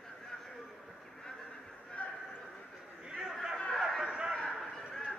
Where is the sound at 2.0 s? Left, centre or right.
Left.